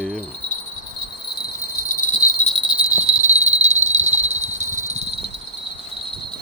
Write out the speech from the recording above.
(no speech)